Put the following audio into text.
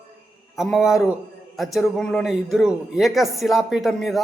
అమ్మవారు అచ్చరూపంలోనే ఇద్దరు ఏకశిలాపీఠం మీద.